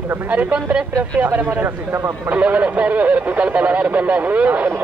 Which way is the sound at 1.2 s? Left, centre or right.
Right.